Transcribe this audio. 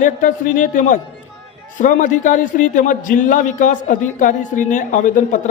કલેક્ટરશ્રીને તેમજ શ્રમ અધિકારીશ્રી તેમજ જિલ્લા વિકાસ અધિકારીશ્રીને આવેદનપત્ર.